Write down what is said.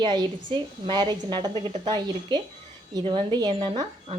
ஆயிடுச்சு. மேரேஜ் நடந்துக்கிட்டு தான் இருக்குது. இது வந்து என்னென்னா.